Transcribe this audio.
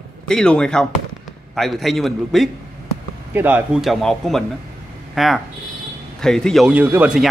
Cháy luôn hay không. Tại vì theo như mình được biết cái đời Future 1 của mình đó, ha, thì thí dụ như cái bên xi nhan.